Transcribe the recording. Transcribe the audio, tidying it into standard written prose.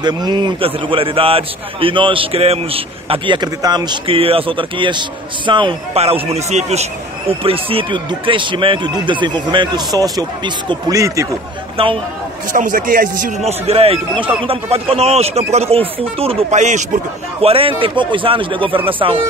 De muitas irregularidades e nós queremos, aqui acreditamos que as autarquias são para os municípios o princípio do crescimento e do desenvolvimento socio-psicopolítico. Então, estamos aqui a exigir o nosso direito, porque nós não estamos preocupados conosco, estamos preocupados com o futuro do país, porque 40 e poucos anos de governação.